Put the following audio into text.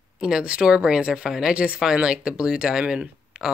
You know, the store brands are fine. I just find like the Blue Diamond